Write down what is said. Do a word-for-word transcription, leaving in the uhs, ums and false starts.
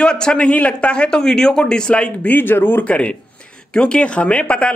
अच्छा नहीं लगता है तो वीडियो को डिसलाइक भी जरूर करें, क्योंकि हमें पता।